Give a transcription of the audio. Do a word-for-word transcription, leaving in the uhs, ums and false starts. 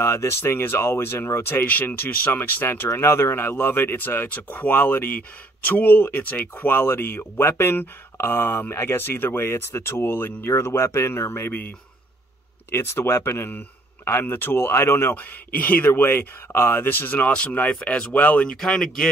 Uh, this thing is always in rotation to some extent or another, and I love it. It's a, it's a quality tool. It's a quality weapon. Um, I guess either way, it's the tool and you're the weapon, or maybe it's the weapon and I'm the tool. I don't know. Either way, uh, this is an awesome knife as well, and you kind of get